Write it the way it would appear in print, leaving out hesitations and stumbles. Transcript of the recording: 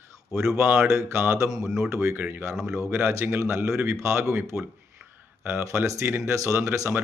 ഒരുപാട് കാതം മുന്നോട്ട് പോയി കഴിഞ്ഞു. കാരണം ലോകരാജ്യങ്ങളിൽ നല്ലൊരു വിഭാഗവും ഇപ്പോൾ ഫലസ്തീനിന്റെ സ്വതന്ത്ര സമര